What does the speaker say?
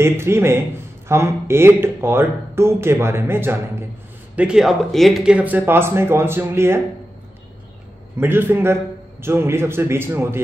Day 3 में हम 8 और 2 के बारे में जानेंगे। देखिए अब 8 के सबसे पास में कौन सी उंगली है? मिडिल फिंगर, जो उंगली सबसे बीच में होती है।